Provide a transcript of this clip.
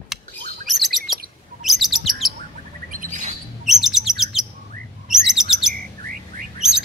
(no speech)